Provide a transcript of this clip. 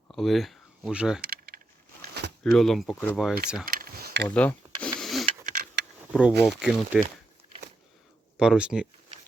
Але вже льодом покривається вода. Пробував кинути парусні.